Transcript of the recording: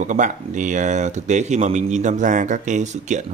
Của các bạn thì thực tế khi mà mình đi tham gia các cái sự kiện.